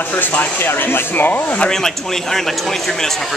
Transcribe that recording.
My first 5K, I ran like small. I ran like 23 minutes my first.